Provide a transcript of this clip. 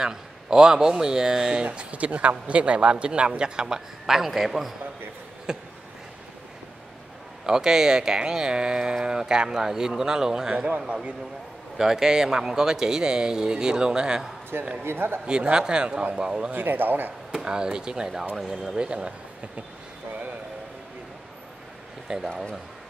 Năm. Ủa 49 năm, chiếc này 39 năm chắc không bán không kịp quá. Ủa cái cản cam là zin của nó luôn đó hả? Dạ đúng anh, màu zin luôn đó. Rồi cái mâm có cái chỉ này gì zin luôn đó hả? Xe này zin hết á. Zin hết ha, toàn bộ luôn ha. Chiếc này độ nè. Ờ thì chiếc này độ này nhìn là biết anh rồi. Chiếc này độ nè.